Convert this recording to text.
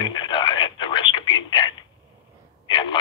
At the risk of being dead. And my